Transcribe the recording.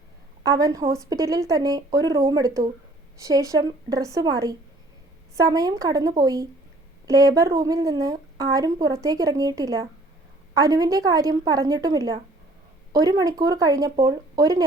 അവൻ ഹോസ്പിറ്റലിൽ തന്നെ ഒരു റൂം എടുത്തു. ശേഷം ഡ്രസ്സ് മാറി. സമയം കടന്നുപോയി. ലേബർ റൂമിൽ നിന്ന് ആരും പുറത്തേക്കിറങ്ങിയിട്ടില്ല. അനുവിൻ്റെ കാര്യം പറഞ്ഞിട്ടുമില്ല. ഒരു മണിക്കൂർ കഴിഞ്ഞപ്പോൾ ഒരു.